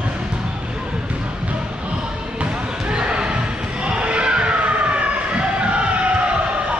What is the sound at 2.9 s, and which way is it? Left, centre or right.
Horse, right.